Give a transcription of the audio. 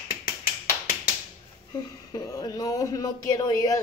No, no quiero ir.